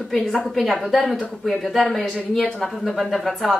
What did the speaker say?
zakupienia Biodermy, to kupuję Biodermę, jeżeli nie, to na pewno będę wracała